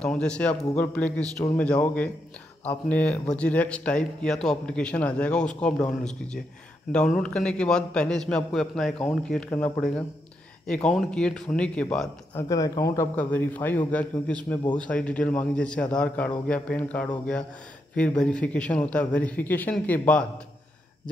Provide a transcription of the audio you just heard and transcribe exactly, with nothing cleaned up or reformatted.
हूँ। जैसे आप गूगल प्ले के स्टोर में जाओगे, आपने वजीरएक्स टाइप किया तो एप्लीकेशन आ जाएगा, उसको आप डाउनलोड कीजिए। डाउनलोड करने के बाद पहले इसमें आपको अपना अकाउंट क्रिएट करना पड़ेगा। अकाउंट क्रिएट होने के बाद अगर अकाउंट आपका वेरीफाई हो गया, क्योंकि इसमें बहुत सारी डिटेल मांगी, जैसे आधार कार्ड हो गया, पैन कार्ड हो गया, फिर वेरिफिकेशन होता है। वेरिफिकेशन के बाद।